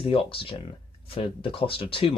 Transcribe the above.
The oxygen for the cost of 2